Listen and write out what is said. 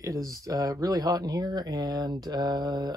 It is really hot in here, and